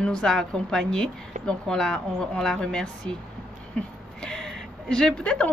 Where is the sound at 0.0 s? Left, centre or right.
Centre.